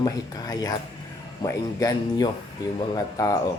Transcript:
Mahikayat, maengganyo yung mga tao.